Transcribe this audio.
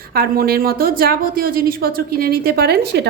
আর মনের মতো যাবতীয় জিনিসপত্র কিনে নিতে পারেন সেটা।